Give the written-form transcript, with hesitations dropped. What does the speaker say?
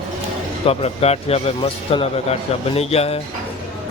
તો આપણે ગાંઠિયા ભાઈ મસ્તના ભાઈ ગાંઠિયા બની ગયા છે.